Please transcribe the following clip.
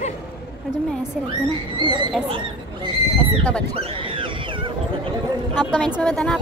और जब मैं ऐसे रहती हूँ ना, ऐसे ऐसे, तब अच्छा लगता है। आप कमेंट्स में बताना।